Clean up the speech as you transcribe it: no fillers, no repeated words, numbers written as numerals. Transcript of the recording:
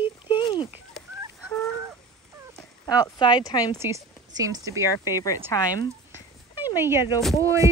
You think? Huh? Outside time seems to be our favorite time. Hi, my yellow boy.